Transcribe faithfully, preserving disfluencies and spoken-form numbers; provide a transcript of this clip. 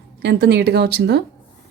ఎంత నీట్గా వచ్చిందో.